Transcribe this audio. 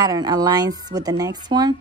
Pattern aligns with the next one.